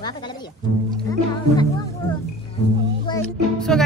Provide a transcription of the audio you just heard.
Berapa kalau beli? So.